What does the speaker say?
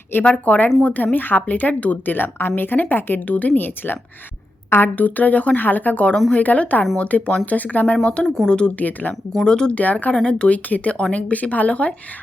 এবার কড়াইয়ের মধ্যে আমি হাফ লিটার দুধ দিলাম। আমি এখানে প্যাকেট দুধই নিয়েছিলাম। আর দুধটা যখন হালকা গরম হয়ে গেল তার মধ্যে 50 গ্রামের মতন গুঁড়ো দুধ দিয়ে দিলাম। গুঁড়ো দুধ দেওয়ার কারণে দই খেতে অনেক বেশি ভালো হয়।